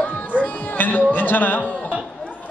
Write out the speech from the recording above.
괜찮아요?